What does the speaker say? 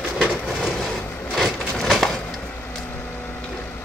(no speech)